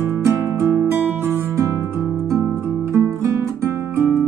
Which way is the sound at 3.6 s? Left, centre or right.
Right.